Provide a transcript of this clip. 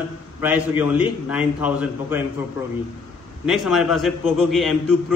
Price होगी only 9000 Poco M4 Pro की। Next हमारे पास है पोको की M2 Pro।